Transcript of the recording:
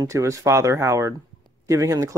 To his father, Howard, giving him the